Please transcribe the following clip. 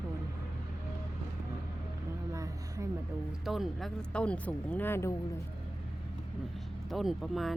คน มาให้มาดูต้นแล้วก็ต้นสูงน่าดูเลย ต้นประมาณ